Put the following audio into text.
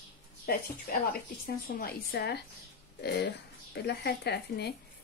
Və 2 küp əlavə etdikdən sonra isə belə hər tərəfini.